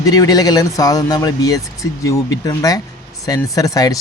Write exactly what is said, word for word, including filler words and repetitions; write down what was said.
പുതിയൊരു വീഡിയോയിലേക്ക് എല്ലാവരും സ്വാഗതം. നമ്മൾ B S six ജൂപ്പിറ്ററിന്റെ sensor side.